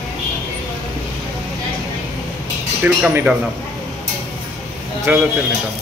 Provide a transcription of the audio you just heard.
तेल कम ही डालना, ज़्यादा तेल नहीं डालना।